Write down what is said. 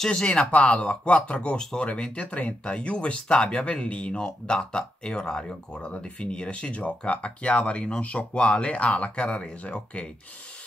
Cesena Padova 4 agosto ore 20:30, Juve Stabia Avellino, data e orario ancora da definire, si gioca a Chiavari, non so quale, ah, la Carrarese, ok.